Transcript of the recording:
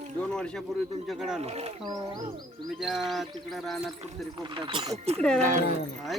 2 वर्षापूर्वी तुमच्याकडे आलो. हो. तुम्ही त्या तिकडे रानात कुठतरी कोपऱ्यात होता. आहे.